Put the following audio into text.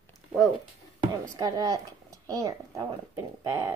Whoa, I almost got it out of the container. That would have been bad.